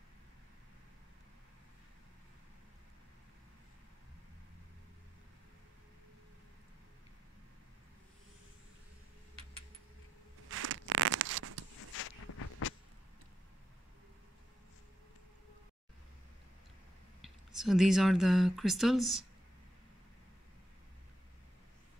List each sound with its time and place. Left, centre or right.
10.5 s a sound: right
12.0 s walk: left
17.6 s speech: centre